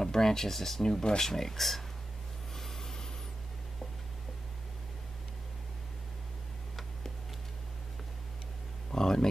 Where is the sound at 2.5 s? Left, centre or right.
Centre.